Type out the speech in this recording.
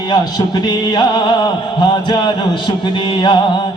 শুকরিয়া, হাজারো শুকরিয়া।